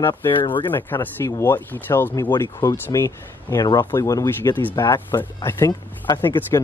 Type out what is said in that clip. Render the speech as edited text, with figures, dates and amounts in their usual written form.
Up there, and we're gonna kind of see what he tells me, what he quotes me, and roughly when we should get these back. But I think it's gonna